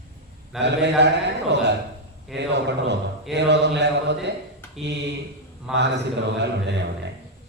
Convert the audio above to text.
40 దాటగానే రోగాలు, ఏదో ఒకటి రోగం, ఏ రోగం లేకపోతే ఈ మానసిక రోగాలు ఉండనే ఉన్నాయి.